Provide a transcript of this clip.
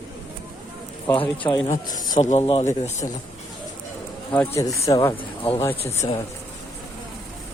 Fahri kainat sallallahu aleyhi ve sellem herkesi severdi. Allah için severdi.